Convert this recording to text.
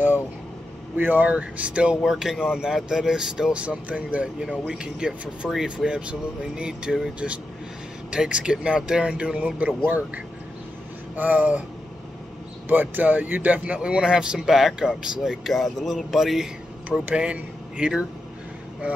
So we are still working on that. That is still something that, you know, we can get for free if we absolutely need to. It just takes getting out there and doing a little bit of work. But you definitely want to have some backups, like the little Buddy propane heater.